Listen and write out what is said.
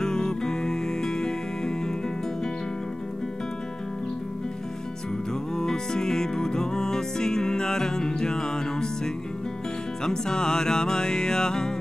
Rupe Sudosi Budosi Naranjanosi Samsara Maya.